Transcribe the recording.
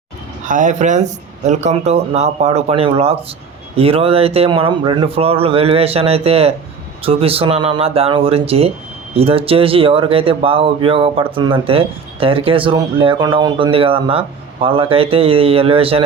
Hi friends, welcome to నా పాడు పని వ్లాగ్స్. ఈరోజు అయితే మనం 2 ఫ్లోర్లు వెలివేషన్ అయితే చూపిస్తున్నానన్న దాని గురించి. ఇది వచ్చేసి ఎవరికైతే బాగా ఉపయోగపడుతుందంటే స్టెయిర్కేస్ రూమ్ లేకుండా ఉంటుంది కదన్న, వాళ్ళకైతే ఇది ఎలివేషన్.